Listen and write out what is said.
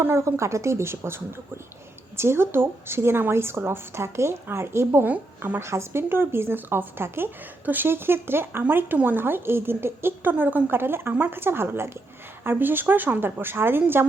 অন্যরকম কাটাতেই বেশি পছন্দ করি। যেহেতু সেদিন আমার স্কুল অফ থাকে আর এবং আমার হাজব্যান্ডেরও বিজনেস অফ থাকে, তো সেই ক্ষেত্রে আমার একটু মনে হয় এই দিনটা একটু অন্যরকম কাটালে আমার কাছে ভালো লাগে। আর বিশেষ করে সন্ধ্যার পর সারাদিন যেমন।